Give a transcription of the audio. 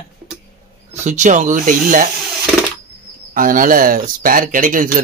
சுவிட்சு அவங்கக்கிட்ட இல்லை, அதனால் ஸ்பேர் கிடைக்கலன்னு சொல்லி.